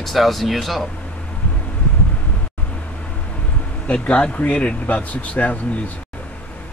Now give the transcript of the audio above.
6,000 years old. That God created about 6,000 years ago.